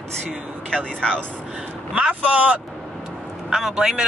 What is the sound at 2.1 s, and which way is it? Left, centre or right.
Speech, right.